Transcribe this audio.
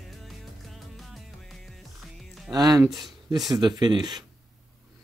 And this is the finish.